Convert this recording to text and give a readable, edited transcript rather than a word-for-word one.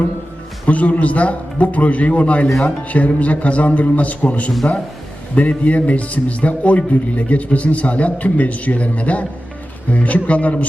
Huzurunuzda bu projeyi onaylayan, şehrimize kazandırılması konusunda belediye meclisimizde oy birliğiyle geçmesini sağlayan tüm meclis üyelerime de şükranlarımı.